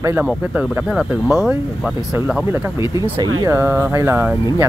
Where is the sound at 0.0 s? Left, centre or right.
Centre.